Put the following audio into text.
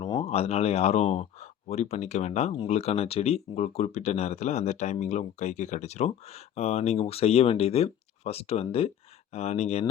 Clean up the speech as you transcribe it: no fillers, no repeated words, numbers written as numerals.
அதனால் யாரும் ஒரி பண்ணிக்க வேண்டாம். உங்களுக்கான செடி உங்களுக்கு குறிப்பிட்ட நேரத்தில் அந்த டைமிங்கில் உங்கள் கைக்கு கிடச்சிரும். நீங்கள் செய்ய வேண்டியது ஃபஸ்ட்டு வந்து நீங்கள் என்ன.